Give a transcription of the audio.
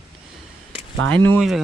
หลายหน่วยเลย